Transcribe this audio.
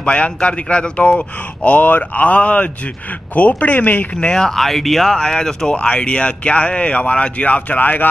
भयंकर दिख रहा है दोस्तों। और आज खोपड़े में एक नया आइडिया आया दोस्तों। आइडिया क्या है, हमारा जिराफ चलाएगा।